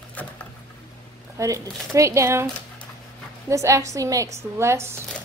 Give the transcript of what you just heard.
Cut it just straight down. This actually makes less